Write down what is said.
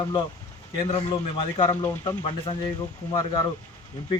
కేంద్రంలో మేము అధికారంలో ఉంటాం. బండి సంజయ్ కుమార్ గారు ఎంపీ.